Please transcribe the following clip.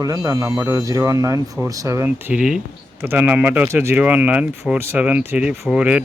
বললেন, তার নাম্বারটা হচ্ছে 019473। তো তার নাম্বারটা হচ্ছে 01947348।